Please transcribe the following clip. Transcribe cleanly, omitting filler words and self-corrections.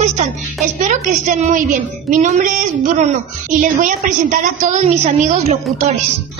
Están? Espero que estén muy bien. Mi nombre es Bruno y les voy a presentar a todos mis amigos locutores.